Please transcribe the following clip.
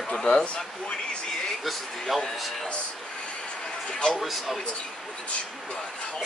Does. This is the Elvis character. The Elvis of the.